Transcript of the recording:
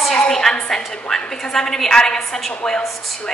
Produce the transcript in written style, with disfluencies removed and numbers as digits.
Use the unscented one because I'm going to be adding essential oils to it.